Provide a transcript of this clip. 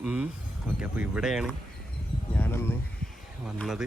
Okay, അപ്പോൾ ഇവിടെയാണ് ഞാനന്ന് വന്നത്.